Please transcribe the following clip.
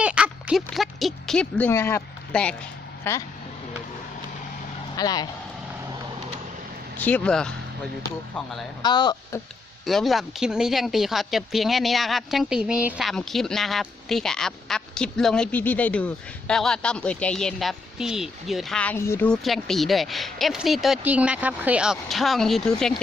อัพคลิปสักอีกคลิปหนึ่งนะครับ แตกฮะ อะไร คลิปเหรอ ว่า YouTube ช่องอะไร เอา สำหรับคลิปนี้ช่างตีขอจบเพียงแค่นี้นะครับ ช่างตีมีสามคลิปนะครับ ที่จะอัพคลิปลงให้พี่ๆได้ดู แล้วก็ต้องเปิดใจเย็นนะครับ ที่อยู่ทาง YouTube ช่างตีด้วย FC ตัวจริงนะครับ เคยออกช่อง YouTube ช่างตี